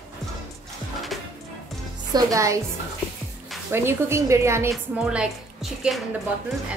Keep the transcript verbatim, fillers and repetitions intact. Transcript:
So guys, when you're cooking biryani, it's more like chicken in the bottom and